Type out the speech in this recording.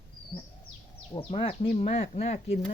อวบมากนิ่มมาก น่ากิน